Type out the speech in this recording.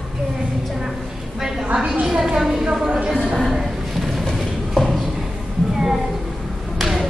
Che c'era. Avvicinati al microfono centrale. Che.